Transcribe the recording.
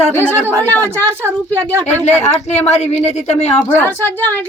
નગરપાલિકાનો. 400 રૂપિયા દો. એટલે આટલી અમારી વિનંતી તમે સાંભળો. 400.